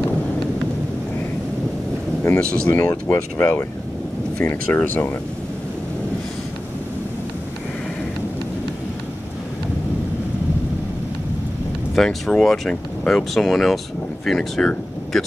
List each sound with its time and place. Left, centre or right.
2.2 s speech: left
4.7 s speech: left
11.9 s speech: centre
15.1 s a sound: centre